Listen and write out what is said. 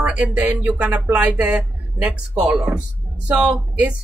and then you can apply the next colors. So it's